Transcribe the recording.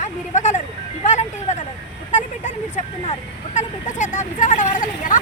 మీరు ఇవ్వగలరు, ఇవ్వాలంటే ఇవ్వగలరు. పుట్టని బిడ్డని మీరు చెప్తున్నారు. పుట్టని బిడ్డ చేత విజయవాడ వరదలు ఎలా